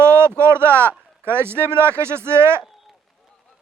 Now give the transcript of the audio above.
Top orada. Kaleciyle münakaşası.